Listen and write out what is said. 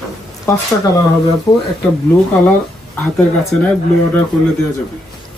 পাঁচটা কালার হবে আপু, একটা ব্লু কালার হাতের কাছে নেয়, ব্লু অর্ডার করলে দেওয়া যাবে।